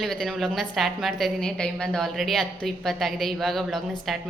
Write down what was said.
ಇವತ್ತಿನ ವ್ಲಾಗ್ನ ಸ್ಟಾರ್ಟ್ ಮಾಡ್ತಾ ಇದ್ದೀನಿ. ಟೈಮ್ ಬಂದು ಆಲ್ರೆಡಿ 10:20 ಆಗಿದೆ. ಇವಾಗ ವ್ಲಾಗ್ನ ಸ್ಟಾರ್ಟ್.